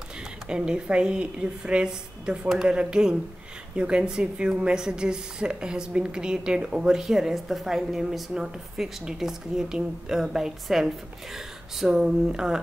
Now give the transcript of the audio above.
And if I refresh the folder again, you can see few messages has been created over here, as the file name is not fixed, it is creating by itself. So